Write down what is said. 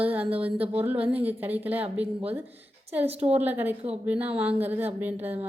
இந்த பொருள் வந்து இங்கே கிடைக்கல அப்படிங்கும்போது சரி ஸ்டோரில் கிடைக்கும் அப்படின்னா வாங்குறது அப்படின்றது.